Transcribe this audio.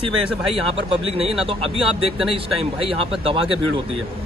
इसी वजह से भाई यहाँ पर पब्लिक नहीं है ना, तो अभी आप देखते हैं ना इस टाइम भाई यहाँ पर दबा के भीड़ होती है।